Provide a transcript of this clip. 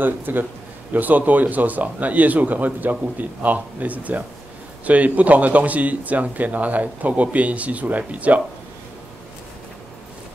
这个有时候多，有时候少，那页数可能会比较固定啊，类似这样。所以不同的东西这样可以拿来透过变异系数来比较。